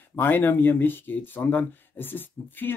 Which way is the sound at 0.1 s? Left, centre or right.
Left.